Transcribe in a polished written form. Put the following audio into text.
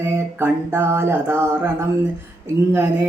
കണ്ടാലതാറണം. ഇങ്ങനെ.